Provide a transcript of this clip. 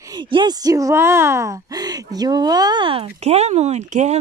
Yes, you are. You are. Come on, come.